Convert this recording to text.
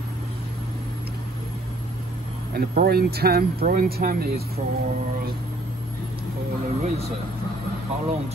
And the brewing time is for the rinse. How long?